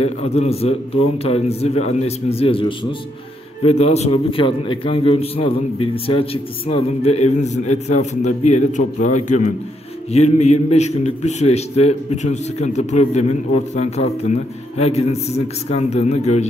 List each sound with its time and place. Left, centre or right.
0.0 s a man's voice: left